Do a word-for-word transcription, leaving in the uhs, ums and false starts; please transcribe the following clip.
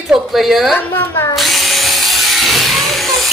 Toplayın. Tamam anne.